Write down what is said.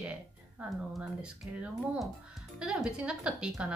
なんですけれども、例えば別になくたっていいかな。